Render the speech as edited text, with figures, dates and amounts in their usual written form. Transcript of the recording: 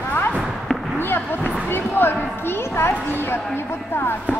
Раз. Нет, вот из прямой руки наверх, не вот так.